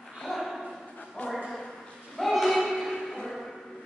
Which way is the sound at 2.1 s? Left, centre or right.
Centre.